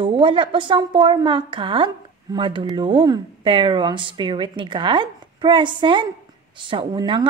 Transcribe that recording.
Wala pa sang porma kag madulom. Pero ang Spirit ni God present. Sa una nga